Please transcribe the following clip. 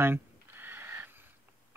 Thing.